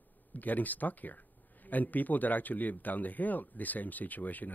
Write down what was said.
Getting stuck here. And people that actually live down the hill, the same situation.